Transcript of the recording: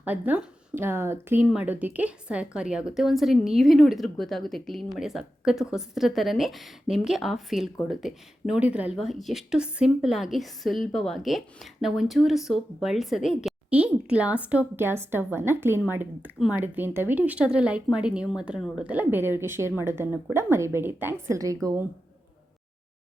ಅದನ್ನ ಕ್ಲೀನ್ ಮಾಡೋದಕ್ಕೆ ಸಹಕಾರಿಯಾಗುತ್ತೆ. ಒಂದ್ಸರಿ ನೀವೇ ನೋಡಿದ್ರೂ ಗೊತ್ತಾಗುತ್ತೆ, ಕ್ಲೀನ್ ಮಾಡಿ ಸಖತ್ತು ಹೊಸತ್ರ ಥರನೇ ನಿಮಗೆ ಆ ಫೀಲ್ ಕೊಡುತ್ತೆ. ನೋಡಿದ್ರಲ್ವ, ಎಷ್ಟು ಸಿಂಪಲಾಗಿ ಸುಲಭವಾಗಿ ನಾವು ಒಂಚೂರು ಸೋಪ್ ಬಳಸದೆ ಈ glass top gas ಸ್ಟವನ್ನು clean ಮಾಡಿದ್ವಿ ಅಂತ. ವಿಡಿಯೋ ಇಷ್ಟ ಆದರೆ ಲೈಕ್ ಮಾಡಿ. ನೀವು ಮಾತ್ರ ನೋಡೋದಲ್ಲ, ಬೇರೆಯವ್ರಿಗೆ ಶೇರ್ ಮಾಡೋದನ್ನು ಕೂಡ ಮರಿಬೇಡಿ. Thanks ಎಲ್ರಿಗೂ.